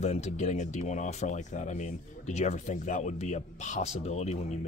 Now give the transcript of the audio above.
Then to getting a D1 offer like that, I mean, did you ever think that would be a possibility when you